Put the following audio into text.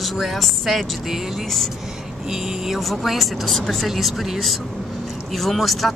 É a sede deles e eu vou conhecer, tô super feliz por isso. E vou mostrar.